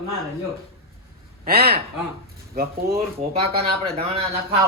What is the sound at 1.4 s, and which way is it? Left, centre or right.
Speech, right.